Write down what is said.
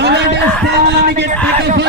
మొదటి స్థానానికి.